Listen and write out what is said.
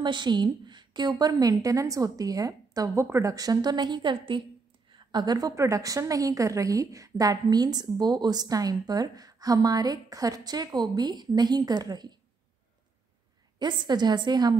Machine के ऊपर maintenance होती है तब वो प्रोडक्शन तो नहीं करती। अगर वो प्रोडक्शन नहीं कर रही, that means वो उस टाइम पर हमारे खर्चे को भी नहीं कर रही। इस वजह से हम